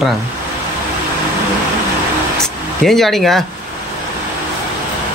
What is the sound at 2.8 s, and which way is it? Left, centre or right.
Speech, centre.